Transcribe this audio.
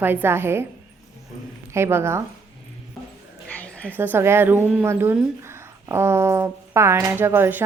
दाखवायचं आहे. हे बघा, असं सगळ्या रूममधून पाण्याच्या कळशा.